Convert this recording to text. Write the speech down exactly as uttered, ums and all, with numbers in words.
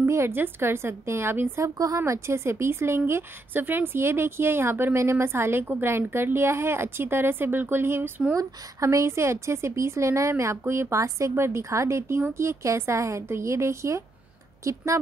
भी एडजस्ट कर सकते हैं। अब इन सब को हम अच्छे से पीस लेंगे। सो फ्रेंड्स, ये देखिए यहाँ पर मैंने मसाले को ग्राइंड कर लिया है अच्छी तरह से, बिल्कुल ही स्मूथ। हमें इसे अच्छे से पीस लेना है। मैं आपको ये पास से एक बार दिखा देती हूँ कि ये कैसा है। तो ये देखिए कितना।